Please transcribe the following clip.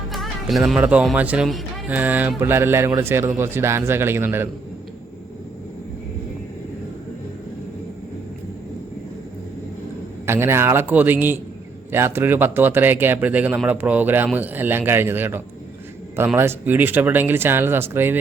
പിന്നെ നമ്മുടെ തോമാച്ചനും പിള്ളേരെല്ലാവരും കൂടെ ചേർന്ന് കുറച്ച് ഡാൻസൊക്കെ കളിക്കുന്നുണ്ടായിരുന്നു. അങ്ങനെ ആളൊക്കെ ഒതുങ്ങി രാത്രി ഒരു 10-10:30 ആയപ്പോഴത്തേക്ക് നമ്മുടെ പ്രോഗ്രാം എല്ലാം കഴിഞ്ഞത് കേട്ടോ. അപ്പോൾ നമ്മളെ വീഡിയോ ഇഷ്ടപ്പെട്ടെങ്കിൽ ചാനൽ സബ്സ്ക്രൈബ്.